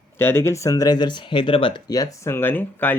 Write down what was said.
त्या देखील सनरायझर्स हैदराबाद याच संघाने काढल्या.